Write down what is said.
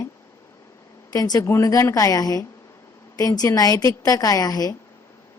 त्यांचे गुणगान काय आहे, त्यांची नैतिकता काय आहे.